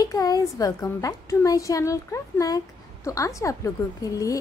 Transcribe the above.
Guys, welcome back to my channel Craft Knack. तो आज आप लोगों के लिए